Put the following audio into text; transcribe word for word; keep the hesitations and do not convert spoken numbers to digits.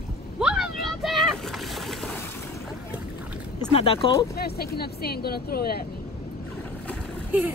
Water! It's not that cold? Tara's taking up sand, gonna throw it at me.